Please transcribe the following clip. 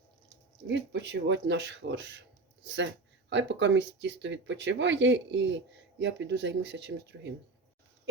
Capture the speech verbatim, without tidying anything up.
Відпочивати наш фарш. Все. Хай поки мій тісто відпочиває, і я піду займуся чимось другим.